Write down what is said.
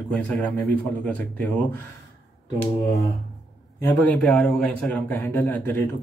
को इंस्टाग्राम में भी फॉलो कर सकते हो। तो यहाँ पर कहीं पे आ रहा होगा इंस्टाग्राम का हैंडल @